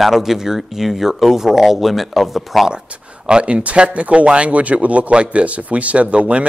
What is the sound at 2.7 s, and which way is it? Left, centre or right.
Speech, right.